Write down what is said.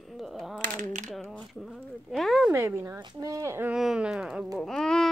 I'm done watching my video. Yeah, maybe not.